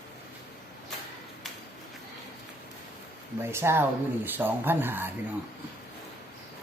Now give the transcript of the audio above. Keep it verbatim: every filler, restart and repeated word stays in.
ใบเศร้าอยู่นี่สองพันหาพี่น้อง